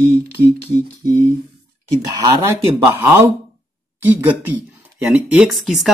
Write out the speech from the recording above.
कि धारा के बहाव की गति, यानी x किसका।